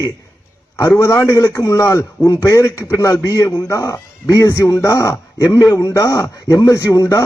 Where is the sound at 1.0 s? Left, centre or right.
Left.